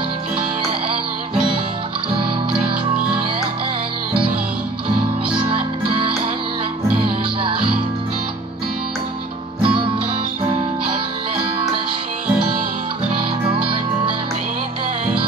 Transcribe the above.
قلبي يا قلبي اتركني يا قلبي، مش وقتها هلأ ارجع حب، هلأ ما في ومنا بإيدي.